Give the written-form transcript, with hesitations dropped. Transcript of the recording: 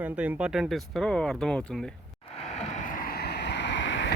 ఎంత ఇంపార్టెంట్ ఇస్తారో అర్థమవుతుంది.